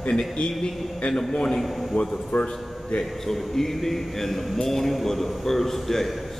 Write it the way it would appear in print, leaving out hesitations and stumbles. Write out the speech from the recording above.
And the evening and the morning were the first day. So the evening and the morning were the first day.